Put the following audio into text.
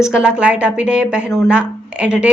કલાક લાઇટ આપીને બહેનોના.